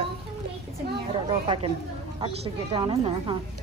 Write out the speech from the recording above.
I don't know if I can actually get down in there, huh?